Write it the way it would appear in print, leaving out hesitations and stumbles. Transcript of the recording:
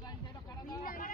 みんな。